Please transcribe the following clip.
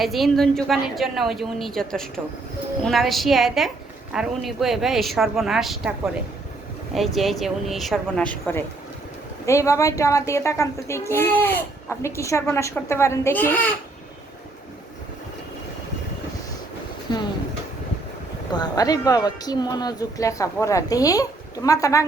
এই যে ইন্ধন যোগানের জন্য ওই যে উনি যথেষ্ট, উনারে শিয়ায় দেয় আর উনি বয়ে বয়ে এই সর্বনাশটা করে। এই যে উনি এই সর্বনাশ করে। দেই বাবা, একটু আমার দিকে তাকান তো দেখি, আপনি কি সর্বনাশ করতে পারেন দেখি। বাবা রে বাবা, কি মনোযোগ লেখা পড়া। দেখি একটু মাথা।